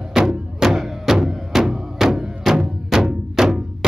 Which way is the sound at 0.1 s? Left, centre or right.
Centre.